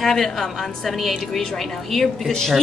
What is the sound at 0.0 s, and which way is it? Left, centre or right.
A woman's voice, centre.